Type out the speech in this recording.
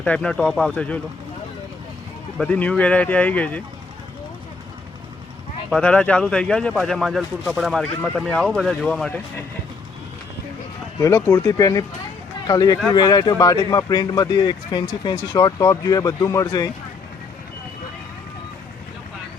ટાઈપના ટોપ આવશે, જોઈ લો. બધી ન્યૂ વેરાયટી આવી ગઈ છે. પથારા ચાલુ થઈ ગયા છે પાછા માંજલપુર કપડા માર્કેટમાં. તમે આવો બધા જોવા માટે. જોઈ લો, કુર્તી પેરની ખાલી એકલી વેરાયટીઓ, બાટિકમાં પ્રિન્ટ બધી, એક fancy fancy short ટોપ જોઈએ, બધું મળશે અહીં.